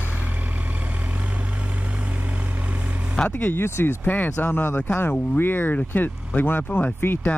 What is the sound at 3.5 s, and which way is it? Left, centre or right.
Speech, left.